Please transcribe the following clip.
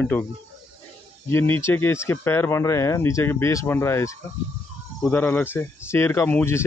होगी। ये नीचे के इसके पैर बन रहे हैं, नीचे के बेस बन रहा है इसका, उधर अलग से शेर का मुंह जिसे।